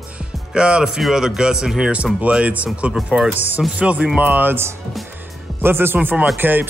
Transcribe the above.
Got a few other guts in here, some blades, some clipper parts, some filthy mods. Left this one for my cape.